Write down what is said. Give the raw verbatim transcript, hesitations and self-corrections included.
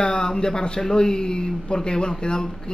Un día para hacerlo y porque bueno, queda.